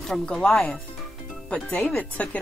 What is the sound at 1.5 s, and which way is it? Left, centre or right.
Speech, left.